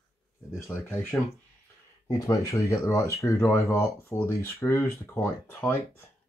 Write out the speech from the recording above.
at this location. You need to make sure you get the right screwdriver for these screws. They're quite tight.